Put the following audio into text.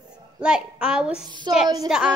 Like, I was So the